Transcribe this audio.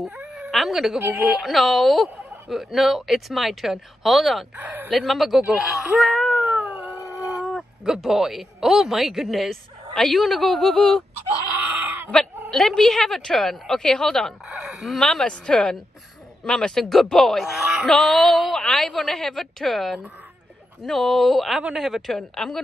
I'm going to go boo-boo. No, no, it's my turn. Hold on. Let Mama go. Good boy. Oh my goodness. Are you going to go boo-boo? But let me have a turn. Okay, hold on. Mama's turn. Mama's turn. Good boy. No, I want to have a turn. No, I want to have a turn. I'm going to.